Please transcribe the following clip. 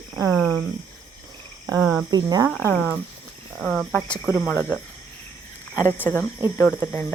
പിന്നെ പച്ചക്കുരുമുളക് അരച്ചതും ഇട്ട് കൊടുത്തിട്ടുണ്ട്.